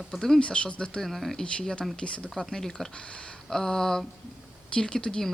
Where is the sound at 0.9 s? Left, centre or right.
Centre.